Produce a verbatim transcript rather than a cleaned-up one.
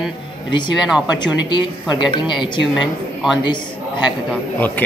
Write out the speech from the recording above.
Receive an opportunity for getting achievement on this hackathon. Okay.